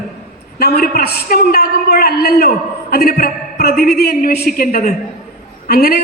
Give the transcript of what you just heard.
നാം ഒരു പ്രശ്നമുണ്ടാകുമ്പോഴല്ലല്ലോ അതിന് പ്രതിവിധി അന്വേഷിക്കേണ്ടത്. അങ്ങനെ.